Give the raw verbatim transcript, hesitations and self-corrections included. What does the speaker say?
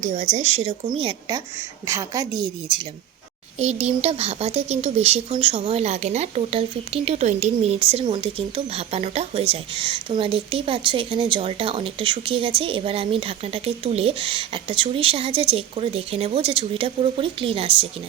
দেওয়া যায় সেরকমই একটা ঢাকা দিয়ে দিয়েছিলাম। এই ডিমটা ভাপাতে কিন্তু বেশিক্ষণ সময় লাগে না, total fifteen two twenty মিনিটসের মধ্যে কিন্তু ভাপানোটা হয়ে যায়। তোমরা দেখতেই পাচ্ছ এখানে জলটা অনেকটা শুকিয়ে গেছে। এবার আমি ঢাকনাটাকে তুলে একটা ছুরির সাহায্যে চেক করে দেখে নেব যে ছুরিটা পুরোপুরি ক্লিন আসছে কিনা।